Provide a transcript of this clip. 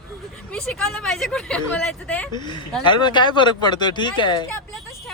मी शिकवलं पाहिजे कुठे बोलायचं ते. अरे मग काय फरक पडतो, ठीक आहे. आपल्यातच.